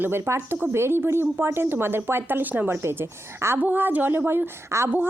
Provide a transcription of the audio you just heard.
পার্থক্য very very important, তোমাদের 45 নম্বর পেয়েছে। আবহাওয়া, জলবায়ু, আবহাওয়া।